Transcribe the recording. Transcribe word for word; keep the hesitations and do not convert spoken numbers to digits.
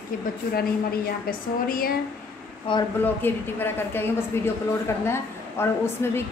कि बच्चू रानी हमारी यहाँ पे सो रही है और ब्लॉग की एडिटिंग वगैरह करके आई हूँ, बस वीडियो अपलोड करना है। और उसमें भी।